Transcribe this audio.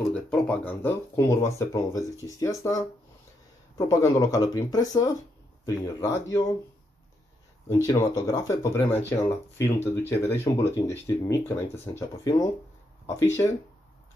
De propagandă, cum urma să se promoveze chestia asta, propagandă locală prin presă, prin radio, în cinematografe. Pe vremea aceea la film te duceai, vedeai și un buletin de știri mic înainte să înceapă filmul, afișe.